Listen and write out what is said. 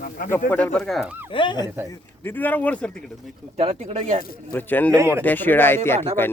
पडेल बरं का. दीदी, जरा वर सर तिकडे. त्याला तिकडे घ्या. प्रचंड मोठ्या शिळा आहेत या ठिकाणी.